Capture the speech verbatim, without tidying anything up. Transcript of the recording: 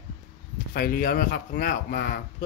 ไฟเลี้ยวนะครับข้างหน้าออกมา